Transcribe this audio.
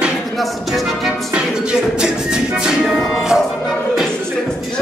And I suggest you keep it sweet or get addicted to your tea. I'm a hustle, I'm a disrespect.